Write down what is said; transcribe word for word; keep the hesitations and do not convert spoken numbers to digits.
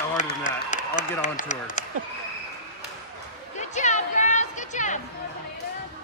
Harder than that. I'll get on to her. Good job, girls. Good job.